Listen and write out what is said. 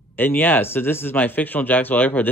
And yeah, so this is my fictional Jacksonville Airport.